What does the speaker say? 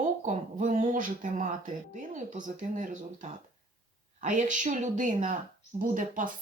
Кроком ви можете мати людиною позитивний результат. А якщо людина буде пасивною,